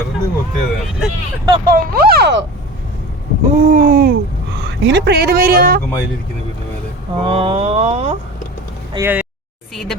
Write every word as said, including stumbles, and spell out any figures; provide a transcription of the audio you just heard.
വെറുതെ കൊത്തിയതാണ്. ഊ, എങ്ങനെ പ്രേതം വരിക? മയിലിരിക്കുന്ന വീടിന് മേലെ. ഓ, അയ്യോ. See the.